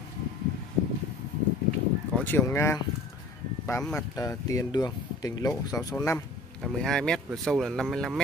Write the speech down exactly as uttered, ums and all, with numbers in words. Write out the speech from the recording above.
Có chiều ngang bám mặt uh, tiền đường tỉnh lộ sáu sáu năm là mười hai mét và sâu là năm mươi lăm mét.